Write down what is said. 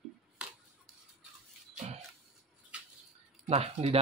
Nah, di